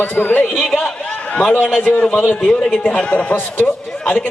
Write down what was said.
ಗುರುಗಳೇ, ಈಗ ಮಾಳು ಅಣ್ಣಾಜಿ ಅವರು ಮೊದಲು ದೇವರ ಗೀತೆ ಹಾಡ್ತಾರೆ ಫಸ್ಟ್. ಅದಕ್ಕೆ.